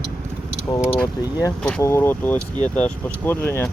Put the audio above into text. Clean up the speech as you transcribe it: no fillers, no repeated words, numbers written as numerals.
Повороти є. По повороту ось є теж пошкодження.